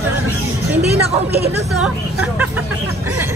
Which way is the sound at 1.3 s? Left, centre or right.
Right.